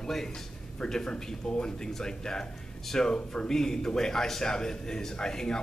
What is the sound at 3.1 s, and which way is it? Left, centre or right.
Speech, left.